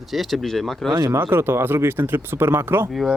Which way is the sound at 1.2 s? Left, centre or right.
Right.